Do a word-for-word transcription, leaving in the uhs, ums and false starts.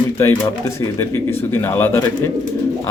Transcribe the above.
আমি তাই ভাবতেছি এদেরকে কিছুদিন আলাদা রেখে।